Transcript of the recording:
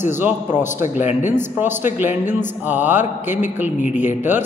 Of prostaglandins. Prostaglandins are chemical mediators.